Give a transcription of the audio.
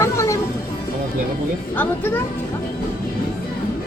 한번 해볼게요. 한번 그냥 해보게? 한번 뜯어? 제가?